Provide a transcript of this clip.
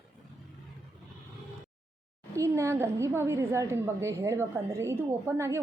ಇನ್ನು ಗಂಗಿಬಾವಿ ರಿಸಾರ್ಟಿನ ಬಗ್ಗೆ ಹೇಳ್ಬೇಕಂದ್ರೆ ಇದು ಓಪನ್ ಆಗಿ.